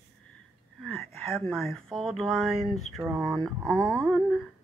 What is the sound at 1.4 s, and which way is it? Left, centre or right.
Speech, centre.